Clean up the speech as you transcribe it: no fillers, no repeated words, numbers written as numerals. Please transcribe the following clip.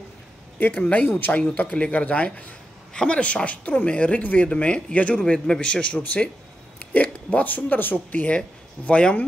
एक नई ऊंचाइयों तक लेकर जाएं। हमारे शास्त्रों में, ऋग्वेद में, यजुर्वेद में विशेष रूप से एक बहुत सुंदर सूक्ति है, वयम।